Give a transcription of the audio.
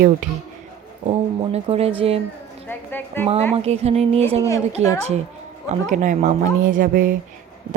উঠি। ও মনে করে যে মা আমাকে এখানে নিয়ে যাবে না তো কি আছে, আমাকে নয় মামা নিয়ে যাবে।